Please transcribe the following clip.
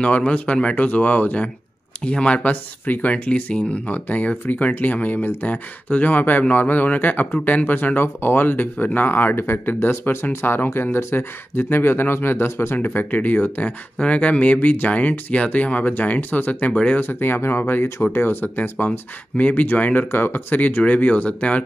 Normal spermatozoa हो जाएँ, ये हमारे पास फ्रीक्वेंटली सीन होते हैं, ये फ्रीक्वेंटली हमें ये मिलते हैं। तो जो हमारे पास एबनॉर्मल होने का up to 10% of all ना are defected, 10% सारों के अंदर से जितने भी होते हैं ना उसमें 10% डिफेक्टेड ही होते हैं। तो उन्होंने कहा may be giants, या तो ये हमारे पास जाइंट्स हो सकते हैं, बड़े हो सकते हैं, या फिर हमारे पास ये छोटे हो सकते हैं sperms, may be joint, और अक्सर ये जुड़े भी हो सकते हैं। और